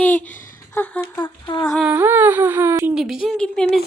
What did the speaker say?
Şimdi bizim gitmemiz.